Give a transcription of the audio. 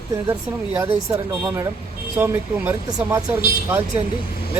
నిదర్శనం ఈ Yadaiah sir and Uma madam. So మీకు మరింత సమాచారం గురించి కాల్ చేయండి.